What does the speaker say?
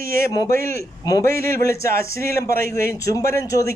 മൊബൈലിൽ വിളിച്ച് അശ്ലീലം പറയുകയും ചുംബനം ചോദിക്കുകയും.